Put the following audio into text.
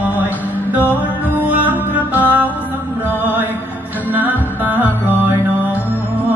ยโดนล้วงกระเป๋าซ้ำรอยฉันน้ำตาปล่อยน้อง